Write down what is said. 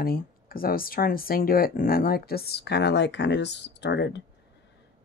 Because I was trying to sing to it and then like just kind of just started.